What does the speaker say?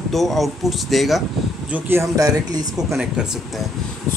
दो आउटपुट्स देगा जो कि हम डायरेक्टली इसको कनेक्ट कर सकते हैं।